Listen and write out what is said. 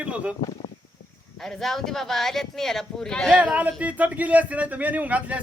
होतं. अरे जाऊन दे बाबा, आल्यात नाही याला पुरीला. हे आलं ती चट गेली असती, नाही तर मी नेऊन घातली.